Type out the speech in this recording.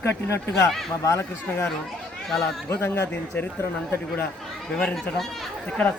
కట్టినట్టుగా మా బాలకృష్ణ గారు చాలా అద్భుతంగా దీని చరిత్రను అంతటి కూడా వివరించడం. ఇక్కడ.